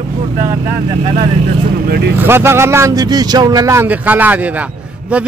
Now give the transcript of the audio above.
کور دغه لاندې قلا دی، د څه نوم دی؟ ښه، دغه لاندې ډي چو نه لاندې قلا دی ده. د.